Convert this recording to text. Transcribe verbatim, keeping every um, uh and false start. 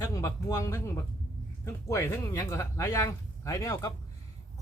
ทั้งบักม่วงทั้งบัก ทั้งกล้วยทั้งหยังก็หลายอย่างหลายแนวครับ